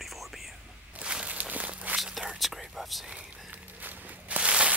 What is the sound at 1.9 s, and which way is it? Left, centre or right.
Whispering, centre.